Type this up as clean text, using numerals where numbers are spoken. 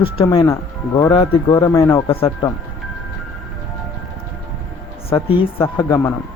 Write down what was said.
నికృష్టమైన ఘోరాతి ఘోరమైన ఒక చట్టం సతీ సహగమనం.